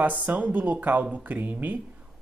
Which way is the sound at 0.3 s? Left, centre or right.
Right.